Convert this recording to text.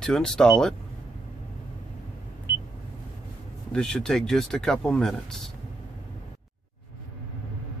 To install it. This should take just a couple minutes.